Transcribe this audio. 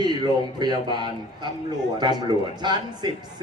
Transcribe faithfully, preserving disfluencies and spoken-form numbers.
ที่โรงพยาบาล ตำรวจ ตำรวจ ชั้นสิบ